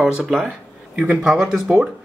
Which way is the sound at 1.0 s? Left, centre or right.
Right.